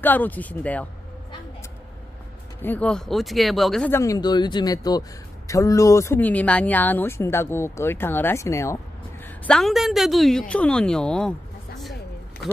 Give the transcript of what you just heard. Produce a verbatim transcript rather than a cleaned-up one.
가로 주신대요. 이거 어떻게 뭐 여기 사장님도 요즘에 또 별로 손님이 많이 안 오신다고 끌탕을 하시네요. 쌍대인데도 육천 원이요. 다 쌍대예요.